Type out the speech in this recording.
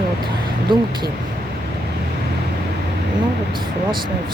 От думки. Ну, от, власне,